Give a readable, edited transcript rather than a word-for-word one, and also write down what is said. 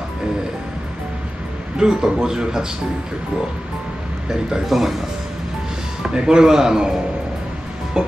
ルート58という曲をやりたいと思います。これは。